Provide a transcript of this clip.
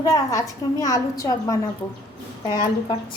আজকে আমি আলুর চপ বানাবো, তাই আলু কাটছি।